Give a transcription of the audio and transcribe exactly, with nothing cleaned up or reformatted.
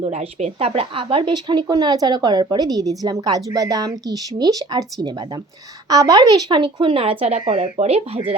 আসবে। তারপরে আবার বেশ খানিকক্ষণ নাড়াচাড়া করার পরে দিয়ে দিয়েছিলাম কাজু বাদাম, কিশমিশ আর চিনে বাদাম। আবার বেশ খানিকক্ষণ নাড়াচাড়া করার পরে ভেজে।